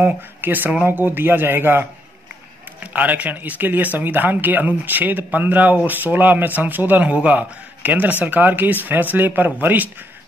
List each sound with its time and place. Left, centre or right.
0.0 s a man's voice: right
2.8 s a man's voice: right